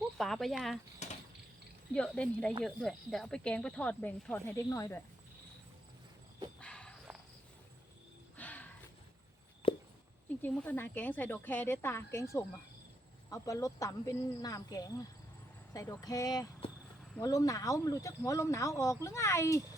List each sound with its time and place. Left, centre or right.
0.2 s speech: centre
1.0 s a sound: left
1.9 s speech: centre
6.6 s walk: centre
8.4 s horse: centre
9.6 s a sound: left
10.4 s speech: centre